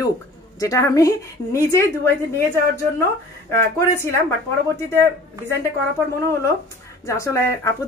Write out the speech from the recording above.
Look, যেটা আমি নিজেই দুবাইতে নিয়ে যাওয়ার জন্য করেছিলাম, বাট পরবর্তীতে ডিজাইনটা করার পর মনে হলো যে আসলে আপু।